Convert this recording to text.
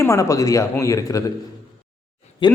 முக்கியமான பகுதியாகவும் இருக்கிறது.